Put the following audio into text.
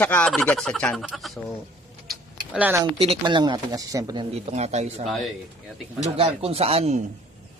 Saka bigat sa tiyan. So, wala nang, tinikman lang natin kasi siyempre nandito nga tayo sa Tayo eh. Kaya tikman natin. lugar kung saan.